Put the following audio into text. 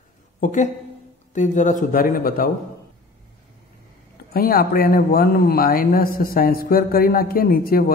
Okay, તો એ જરા સુધારીને બતાવો. અહીં આપણે એને one minus sine square કરી નાખીએ, નીચે.